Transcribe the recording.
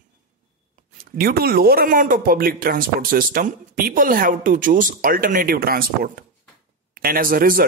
Due to lower amount of public transport system, people have to choose alternative transport. And as a result,